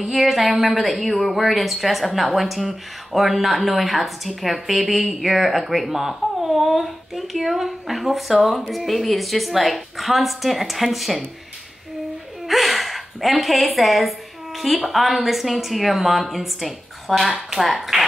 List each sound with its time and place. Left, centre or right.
0.0 s a woman's voice: centre
12.4 s a woman's voice: centre